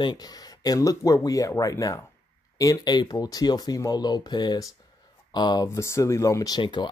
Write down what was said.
And look where we at right now. In April, Teofimo Lopez, Vasily Lomachenko.